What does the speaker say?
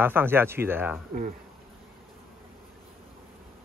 它放下去的啊。嗯。